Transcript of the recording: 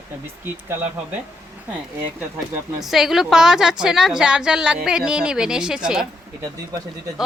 Biscuit colour হবে। হ্যাঁ, এই একটা থাকবে আপনার। সো এগুলো পাওয়া যাচ্ছে না, যার যার লাগবে নিয়ে নেবেন, এসেছে। এটা দুই পাশে দুইটা।